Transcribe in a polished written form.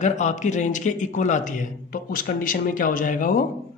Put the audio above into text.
अगर आपकी रेंज के इक्वल आती है तो उस कंडीशन में क्या हो जाएगा, वो?